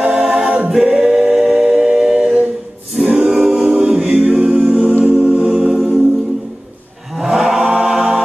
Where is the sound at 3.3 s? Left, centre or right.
Centre.